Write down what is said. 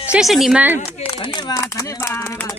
谢谢你们。धन्यवाद, धन्यवाद।